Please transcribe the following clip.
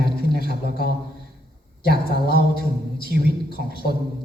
ขึ้นนะครับ แล้วก็ อยากจะเล่าถึงชีวิตของคน